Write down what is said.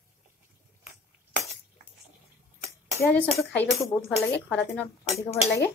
ପିଆଜ ଶାଗ ଖାଇବାକୁ ବହୁତ ଭଲ ଲାଗେ, ଖରାଦିନ ଅଧିକ ଭଲ ଲାଗେ।